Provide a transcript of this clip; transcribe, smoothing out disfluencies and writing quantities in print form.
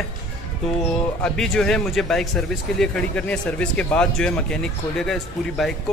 तो अभी जो है मुझे बाइक सर्विस के लिए खड़ी करनी है। सर्विस के बाद जो है मैकेनिक खोलेगा इस पूरी बाइक को।